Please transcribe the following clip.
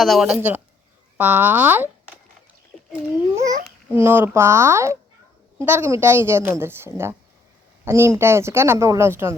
அதை உடஞ்சிரும். பால், இன்னொரு பால். இந்த இருக்கு மிட்டாயும் சேர்ந்து வந்துருச்சு. இந்த நீ மிட்டாய் வச்சுக்க, நான் போய் உள்ளே வச்சுட்டு வந்து.